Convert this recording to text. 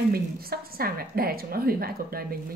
Mình sẵn sàng là để chúng nó hủy hoại cuộc đời mình.